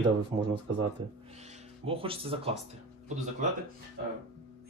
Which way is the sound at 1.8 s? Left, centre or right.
Centre.